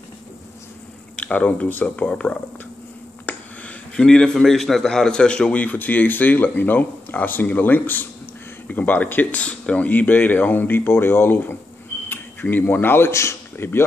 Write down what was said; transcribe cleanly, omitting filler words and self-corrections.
I don't do subpar product. If you need information as to how to test your weed for THC, let me know. I'll send you the links. You can buy the kits. They're on eBay, they're at Home Depot, they're all over. If you need more knowledge, hit me up.